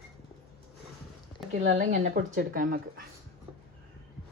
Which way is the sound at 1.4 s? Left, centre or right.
Centre.